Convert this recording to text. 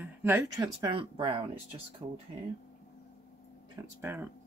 No, transparent brown it's just called here. Transparent.